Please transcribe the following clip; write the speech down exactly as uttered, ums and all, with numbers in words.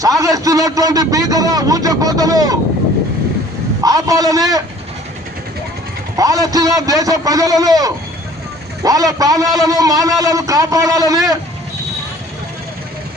సాగిస్తున్నటువంటి భీకర ఊచకోతను ఆపాలని, పాలస్తీనా దేశ ప్రజలను, వాళ్ళ ప్రాణాలను, మానాలను కాపాడాలని.